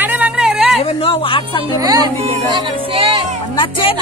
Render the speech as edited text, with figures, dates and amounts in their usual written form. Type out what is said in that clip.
हे बघ, 9 8 चांगले पण 9 दिले. 50चे.